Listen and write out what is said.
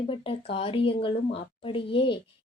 தடைபட்ட காரியங்களும் அப்படியே.